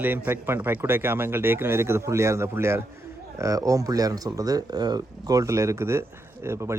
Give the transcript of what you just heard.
Back உடைக்காமல் எங்கள்கிட்ட ஏற்கனவே இருக்குது பிள்ளையார். இந்த பிள்ளையார் ஓம் பிள்ளையார்னு சொல்கிறது கோல்டில் இருக்குது. இப்போ.